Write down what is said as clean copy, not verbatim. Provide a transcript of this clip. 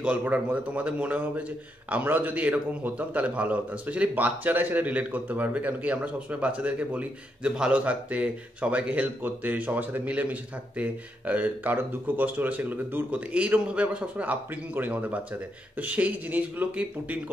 গল্পটার মধ্যে তোমাদের মনে হবে যে আমরাও যদি এরকম হতাম তাহলে ভালো হতাম। স্পেশালি বাচ্চারাই সেটা রিলেট করতে পারবে, কেন কি আমরা সবসময় বাচ্চাদেরকে বলি যে ভালো থাকতে, সবাইকে হেল্প করতে, সবার সাথে মিলেমিশে থাকতে, কারোর দুঃখ কষ্ট হলে সেগুলোকে দূর করতে। এইরকমভাবে আমরা সবসময় আপব্রিঙ্গিং করি আমাদের বাচ্চাদের। তো সেই জিনিসগুলোকেই পুট ইন।